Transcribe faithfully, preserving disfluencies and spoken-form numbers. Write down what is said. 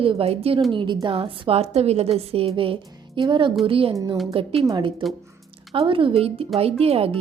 ವೈದ್ಯರು ನೀಡಿದ ಸ್ವಾರ್ಥವಿಲ್ಲದ ಸೇವೆ ಇವರ ಗುರಿಯನ್ನು ಗಟ್ಟಿ ಮಾಡಿತು. ಅವರು ವೈದ್ಯ ವೈದ್ಯೆಯಾಗಿ.